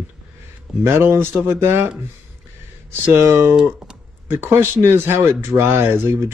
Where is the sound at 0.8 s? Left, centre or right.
Right.